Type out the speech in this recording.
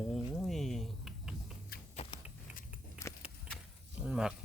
ย มันมัก